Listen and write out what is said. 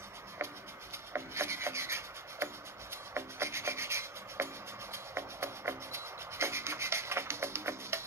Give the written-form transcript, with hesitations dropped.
(no speech)